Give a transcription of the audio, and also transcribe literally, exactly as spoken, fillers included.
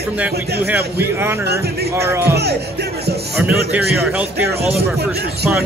From that, we do have, we honor our, um, our military, our healthcare, all of our first responders.